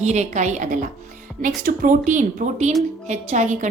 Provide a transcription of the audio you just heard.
ಹೀರೆಕಾಯಿ ಅದೆಲ್ಲ. Next protein ಹೆಚ್ಚಾಗಿ.